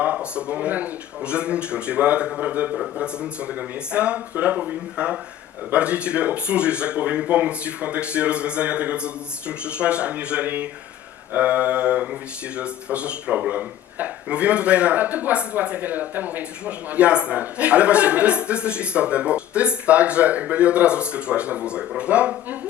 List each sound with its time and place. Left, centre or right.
0.0 s speech: right